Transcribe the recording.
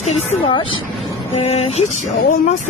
Müşterisi var. Hiç olmazsa.